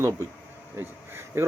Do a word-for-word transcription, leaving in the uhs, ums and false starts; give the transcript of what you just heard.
নব্বই। এই যে এগুলো।